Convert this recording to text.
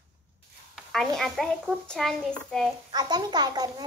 आणि आता हे खूप छान दिसतंय. आता मी काय करणार?